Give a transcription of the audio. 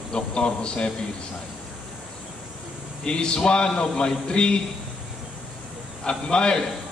Dr. Jose P. Rizal. He is one of my three admired